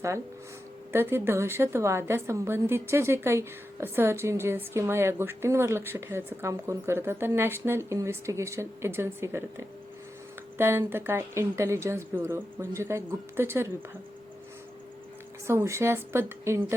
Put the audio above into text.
असाल तर ते दहशतवाद्यासंबंधीचे जे काही सर्च इंजिन्स किंवा या गोष्टींवर लक्ष ठेवायचं काम कोण करतं? तर national investigation agency करते. त्यानंतर काय? इंटेलिजन्स ब्युरो म्हणजे काय? गुप्तचर विभाग. संशयास्पद.